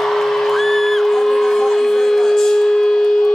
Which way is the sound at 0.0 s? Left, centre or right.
Centre.